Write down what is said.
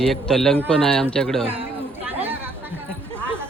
एक तलंग पण आहे आमच्याकडं.